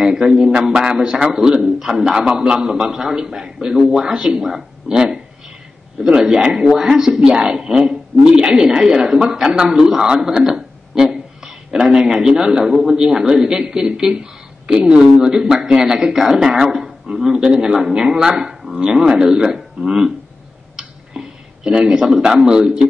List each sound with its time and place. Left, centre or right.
0.0 s a woman's voice: centre
20.7 s tick-tock: centre
22.0 s a man's voice: centre
22.4 s a woman's voice: centre